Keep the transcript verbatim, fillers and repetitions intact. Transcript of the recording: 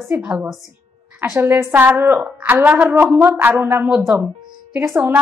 ভালো আছি। আসলে স্যার আল্লাহর রহমত আর ওনার মাধ্যম, ঠিক আছে, ওনার।